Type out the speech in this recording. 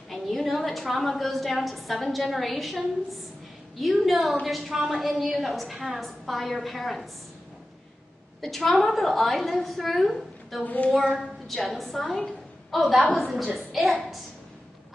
And you know that trauma goes down to 7 generations. You know there's trauma in you that was passed by your parents. The trauma that I lived through, the war, the genocide, oh, that wasn't just it.